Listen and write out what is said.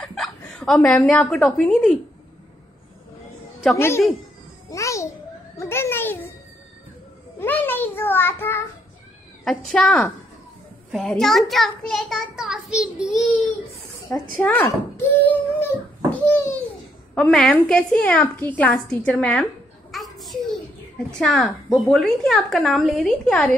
और मैम ने आपको टॉफी नहीं दी? चॉकलेट दी? नहीं, मुझे नहीं, मैं नहीं रोआ था। अच्छा, वेरी गुड। चॉकलेट और टॉफी दी। अच्छा, और मैम कैसी है आपकी class teacher ma'am? अच्छी। अच्छा, वो बोल रही थी आपका नाम ले रही थी आर्यन।